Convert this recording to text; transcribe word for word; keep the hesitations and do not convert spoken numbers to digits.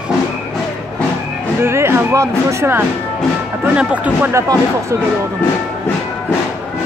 On devait avoir d'autres chemins. Un peu n'importe quoi de la part des forces de l'ordre.